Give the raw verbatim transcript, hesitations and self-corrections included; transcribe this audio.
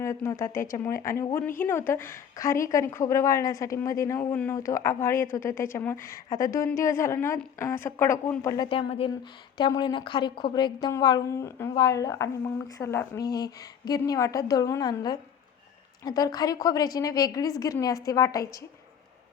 मिळत नव्हता त्याच्यामुळे आणि ऊनही नव्हतं. खारीक आणि खोबरं वाळण्यासाठी मध्ये ना ऊन नव्हतं, आभाळ येत होतं त्याच्यामुळे. आता दोन दिवस झालं ना असं कडक ऊन पडलं, त्यामध्ये त्यामुळे ना खारीक खोबरं एकदम वाळून वाळलं आणि मग मिक्सरला मी हे गिरणी वाटत दळून आणलं. तर खारीक खोबऱ्याची ना वेगळीच गिरणी असते वाटायची.